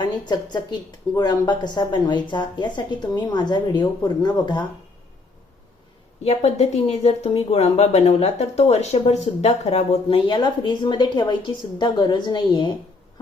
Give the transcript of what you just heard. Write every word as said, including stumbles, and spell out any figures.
आणि चकचकीत गुळांबा कसा बनवायचा यासाठी तुम्ही माझा व्हिडिओ पूर्ण बघा. या पद्धतीने जर तुम्ही गुळांबा बनवला तर तो वर्षभर सुद्धा खराब होत नाही. याला फ्रीजमध्ये ठेवायची सुद्धा गरज नाही आहे.